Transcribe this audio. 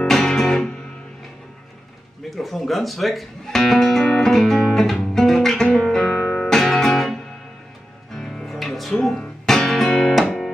Mikrofon ganz weg. Mikrofon dazu.